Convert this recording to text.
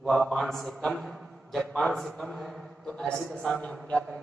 वह 5 से कम है। जब 5 से कम है तो ऐसी दशा में हम क्या करेंगे?